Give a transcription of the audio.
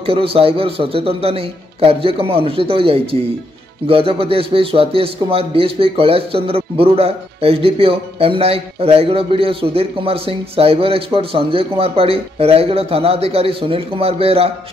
ପକ୍ଷରୁ ସାଇବର ସଚେତନତା ନେଇ କାର୍ଯ୍ୟକ୍ରମ ଅନୁଷ୍ଠିତ ହୋଇଯାଇଛି। Gajapati SP Swati S Kumar, DSP Kailash Chandra Buruda, SDPO M Nayak, Rayagada BDO Sudhir Kumar Singh, cyber expert Sanjay Kumar Padhi, Rayagada ଥାନା ଅଧିକାରୀ ସୁନୀଲ କୁମାର ବେହେରା।